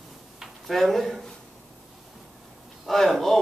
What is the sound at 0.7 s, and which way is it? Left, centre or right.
Speech, centre.